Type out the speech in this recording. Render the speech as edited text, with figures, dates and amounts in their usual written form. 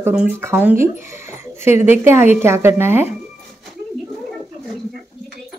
करूँगी, खाऊंगी, फिर देखते हैं आगे क्या करना है।